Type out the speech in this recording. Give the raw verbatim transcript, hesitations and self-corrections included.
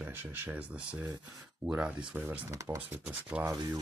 šest šest šest da se uradi svojevrsna posveta Sklaviju.